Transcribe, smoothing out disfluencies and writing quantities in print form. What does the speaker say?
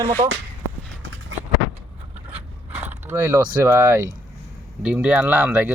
মতো। পুরাই লস রে ভাই, ডিম দিয়ে আনলাম।